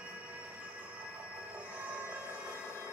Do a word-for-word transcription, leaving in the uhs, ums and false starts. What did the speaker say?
(no speech)